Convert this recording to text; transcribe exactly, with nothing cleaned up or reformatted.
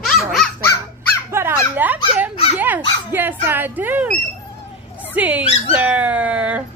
noise tonight. But I love him. Yes, yes, I do. Caesar.